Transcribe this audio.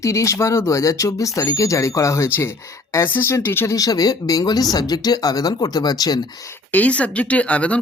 30/12/2024 তারিখে জারি করা হয়েছে। অ্যাসিস্ট্যান্ট টিচার হিসাবে বেঙ্গলি সাবজেক্টে আবেদন করতে পারছেন। এই সাবজেক্টে আবেদন।